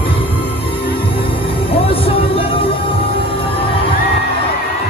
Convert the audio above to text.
What's up, Little Rock?